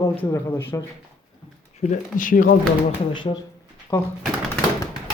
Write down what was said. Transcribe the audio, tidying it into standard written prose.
Altı arkadaşlar. Şöyle dişiyi kaldıralım arkadaşlar. Kalk.